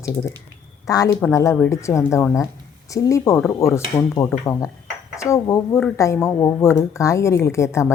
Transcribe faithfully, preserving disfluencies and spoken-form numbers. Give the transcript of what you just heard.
வச்சுக்குது. தாளிப்பு நல்லா வெடித்து வந்தவுடனே சில்லி பவுட்ரு ஒரு ஸ்பூன் போட்டுக்கோங்க. ஸோ ஒவ்வொரு டைமும் ஒவ்வொரு காய்கறிகளுக்கு ஏற்ற மாதிரி.